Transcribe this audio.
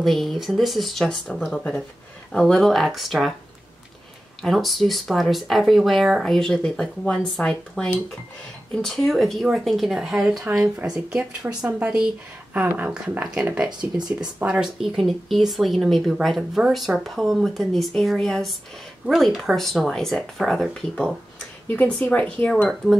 Leaves, and this is just a little bit of a little extra. I don't do splatters everywhere. I usually leave like one side blank. And two, if you are thinking ahead of time as a gift for somebody, I'll come back in a bit so you can see the splatters. You can easily, maybe write a verse or a poem within these areas. Really personalize it for other people. You can see right here where when